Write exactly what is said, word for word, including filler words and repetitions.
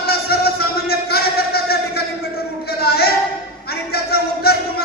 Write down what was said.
सर्वसामान्य कार्यकर्ता त्या ठिकाणी पेटून उठलेला आहे आणि त्याचं उत्तर तुम्हाला.